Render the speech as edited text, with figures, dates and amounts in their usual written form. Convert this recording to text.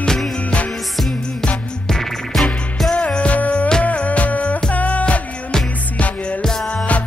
Missing. Girl, you're missing your love.